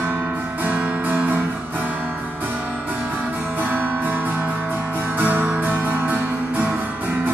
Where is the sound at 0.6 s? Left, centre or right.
Right.